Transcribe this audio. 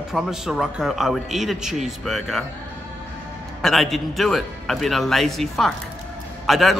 Promised Sirocco I would eat a cheeseburger, and I didn't do it. I've been a lazy fuck. I don't